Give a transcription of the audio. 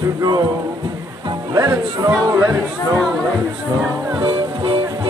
To go. Let it snow, let it snow, let it snow.